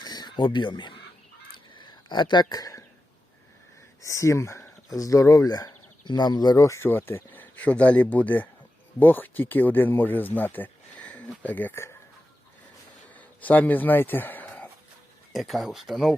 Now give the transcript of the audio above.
Об'ємі. А так, всім здоров'я, нам вирощувати, що далі буде, Бог тільки один може знати. Так як самі знаєте, яка установка.